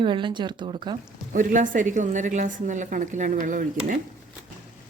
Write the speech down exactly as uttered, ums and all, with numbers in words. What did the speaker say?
വെള്ളം ചേർത്ത് കൊടുക്കാം. ഒരു ഗ്ലാസ് അരിക്ക് ഒന്നര ഗ്ലാസ് എന്നുള്ള കണക്കിലാണ് വെള്ളം ഒഴിക്കുന്നത്.